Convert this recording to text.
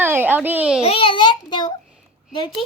ย เอาดิ เฮ้ยอย่าเล่นเดี๋ยวที่